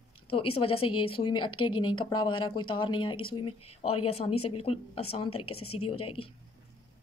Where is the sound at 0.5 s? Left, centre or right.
Left.